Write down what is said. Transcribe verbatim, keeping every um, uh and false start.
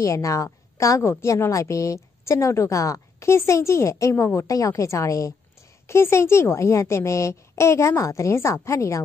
ရဲ့နောက်ကားကိုပြန်လွှတ်လိုက်ပြီးကျွန်ုပ်တို့ကခင်စိန်ကြီးရဲ့အိမ်ပေါ်ကိုတက်ရောက်ခဲ့ကြတယ်။ခင်စိန်ကြီးကိုအရန်တင်မဲဧကမ်းမှာသတင်းစာဖတ်နေတာ။